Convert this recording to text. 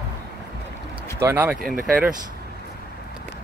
Dynamic indicators.